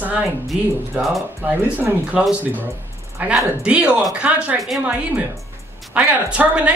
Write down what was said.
Signed deals, dog. Like, listen to me closely, bro. I got a deal, a contract in my email. I got a termination.